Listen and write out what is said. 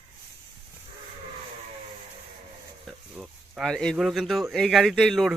আর এগুলো কিন্তু এই গাড়িতেই লোড।